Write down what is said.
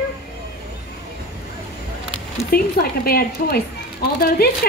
It seems like a bad choice. Although this guy